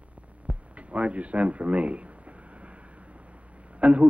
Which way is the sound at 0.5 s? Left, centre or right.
Right.